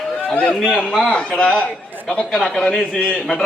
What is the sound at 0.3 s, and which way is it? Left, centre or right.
Speech, centre.